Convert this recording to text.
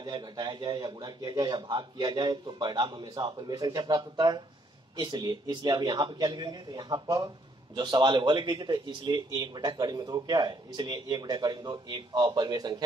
जाए, घटाया जाए या गुणा किया जाए या भाग किया जाए तो परिणाम हमेशा अपरिमेय संख्या प्राप्त होता है। इसलिए अब यहाँ पर क्या लिखेंगे, तो यहाँ पर जो सवाल है वो लिख दीजिए। तो इसलिए 1 बटा कड़ी में 2 क्या है, इसलिए 1 बटा कड़ी में 2 एक अपरिमेय संख्या।